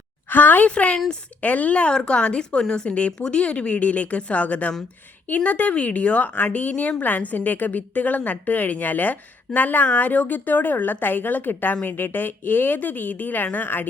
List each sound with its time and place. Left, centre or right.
0.3 s speech: left
0.7 s a woman's voice: centre
1.4 s a woman's voice: left